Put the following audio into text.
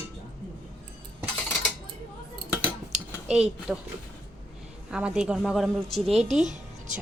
এই তো আমাদের গরমা গরম লুচি রেডি।